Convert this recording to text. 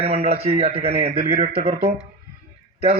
मंडळाची या ठिकाणी दिलगिरी व्यक्त करतो. त्याच.